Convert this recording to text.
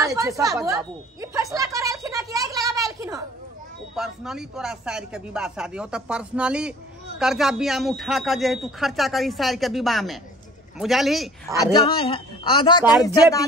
सरपंच बाबू ई फैसला करलखिन कि आगि लगाबे एलखिन हँ? ओ पर्सनली तोरा साइर के विवाह शादी हो त पर्सनली कर्जा बियाम उठा के जे तू खर्चा करी साइर के विवाह में, बुझलही? आ जहां आधा कर्जे।